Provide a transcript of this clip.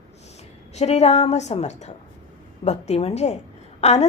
श्रीराम समर्थ. भक्ती म्हणजे आनंद.